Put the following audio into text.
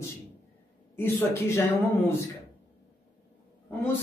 Isso aqui já é uma música. Uma música.